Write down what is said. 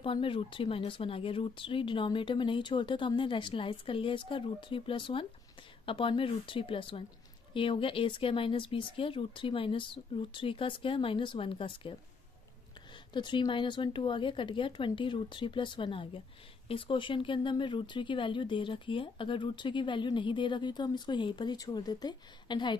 Upon में √3 minus 1 आ गया। √3 denominator में नहीं छोड़ते तो हमने रैशनलाइज कर लिया इसका, √3 प्लस 1 अपॉन में √3 प्लस 1। ये हो गया a square minus b square, √3 minus √3 का स्क्वायर माइनस 1 का स्क्वायर। तो 3 माइनस 1 2 आ गया, कट गया, 20 √3 प्लस 1 आ गया। इस क्वेश्चन के अंदर हमें √3 की वैल्यू दे रखी है, अगर √3 की वैल्यू नहीं दे रखी तो हम इसको यहीं पर ही छोड़ देते एंड हाइड।